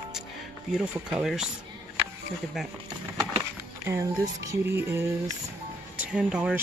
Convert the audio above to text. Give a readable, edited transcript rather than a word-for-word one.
Beautiful colors. Look at that. And this cutie is $10.